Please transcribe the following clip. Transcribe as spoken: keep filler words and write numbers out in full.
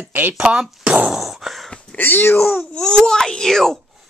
A pump. You, why you?